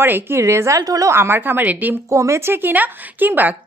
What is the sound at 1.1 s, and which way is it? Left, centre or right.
Speech, right.